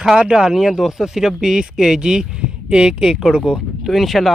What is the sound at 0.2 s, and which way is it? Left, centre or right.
Speech, centre.